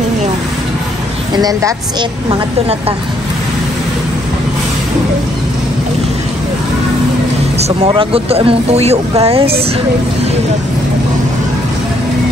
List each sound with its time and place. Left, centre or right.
1.3 s a woman's voice: centre
7.5 s speech: right